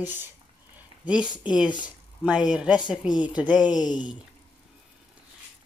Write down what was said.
This is my recipe today.